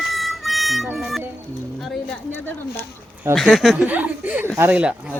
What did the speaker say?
അറിയില്ല, ഞാൻ. അറിയില്ല.